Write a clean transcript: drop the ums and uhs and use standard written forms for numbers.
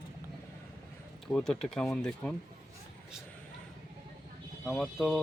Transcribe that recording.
কবুতরটা কেমন দেখুন। আমার তো।